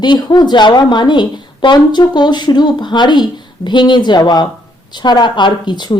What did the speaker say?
দেহ যাওয়া মানে পঞ্চকোষ রূপ হাঁড়ি ভেঙে যাওয়া ছাড়া আর কিছু।